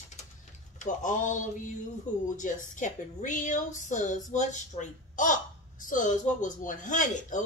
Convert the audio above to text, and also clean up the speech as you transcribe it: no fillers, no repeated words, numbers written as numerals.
For all of you who just kept it real, Suds what straight up. Suds what was 100.